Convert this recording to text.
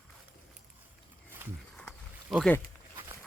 Okay.